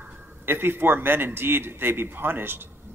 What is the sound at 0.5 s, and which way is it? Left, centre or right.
Speech, right.